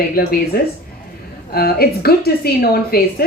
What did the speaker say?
Regular basis. It's good to see known faces.